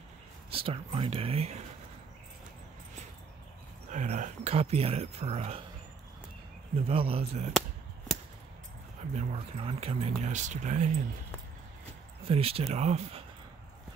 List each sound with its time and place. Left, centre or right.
0.5 s speech: right
3.9 s speech: right
6.9 s speech: right
9.1 s speech: right
12.2 s speech: right